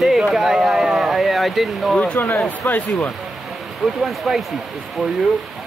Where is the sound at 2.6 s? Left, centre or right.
Left.